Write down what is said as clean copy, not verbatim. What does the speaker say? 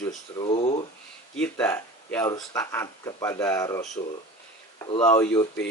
Justru kita yang harus taat kepada Rasul. Lau.